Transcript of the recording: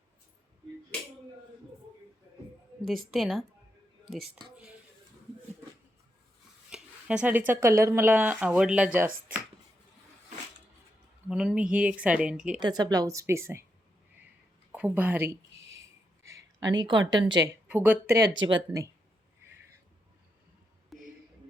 दिसते ना? दिसते. ह्या साडीचा कलर मला आवडला जास्त, म्हणून मी ही एक साडी आणली. त्याचा ब्लाऊज पीस आहे, खूप भारी आणि कॉटनचे आहे, फुगत तरी अजिबात नाही.